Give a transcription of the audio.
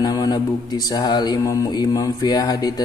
Mana bukti saha al imamu imam fi ahadi.